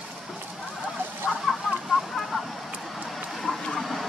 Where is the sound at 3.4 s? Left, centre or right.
Centre.